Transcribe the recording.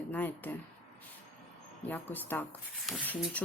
Знаєте, якось так. Так що нічого.